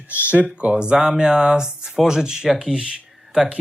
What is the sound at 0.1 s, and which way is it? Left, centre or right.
Speech, right.